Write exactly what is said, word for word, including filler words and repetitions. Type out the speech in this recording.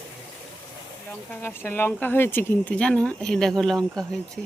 লঙ্কা গাছটা লঙ্কা হয়েছে কিন্তু জানো, এই দেখো লঙ্কা হয়েছে।